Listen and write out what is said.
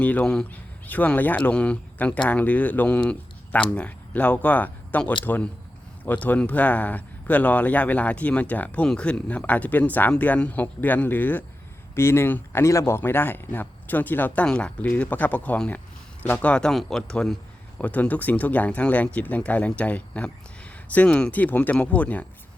มีลงช่วงระยะลงกลางๆ หรือลงต่ำเนี่ยเราก็ต้องอดทน อดทนเพื่อรอระยะเวลาที่มันจะพุ่งขึ้นนะครับ อาจจะเป็น 3 เดือน 6 เดือนหรือปีหนึ่งอันนี้เราบอกไม่ได้นะครับ ช่วงที่เราตั้งหลักหรือประคับประคองเนี่ยเราก็ต้องอดทน อดทนทุกสิ่งทุกอย่างทั้งแรงจิตแรงกายแรงใจนะครับ ซึ่งที่ผมจะมาพูดเนี่ย